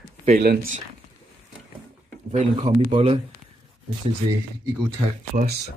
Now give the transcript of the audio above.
Vaillant Combi boiler. This is the Ecotec Plus.